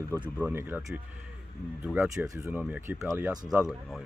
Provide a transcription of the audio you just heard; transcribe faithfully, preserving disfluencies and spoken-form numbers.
Dođu brojni igrači, drugačija je fizionomija ekipe, ali ja sam zadovoljan ovim.